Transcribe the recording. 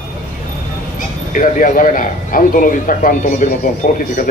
এটা দেওয়া যাবে না। আন্তনদী থাকবে আন্তনদীর মতন, প্রকৃতির কাছে।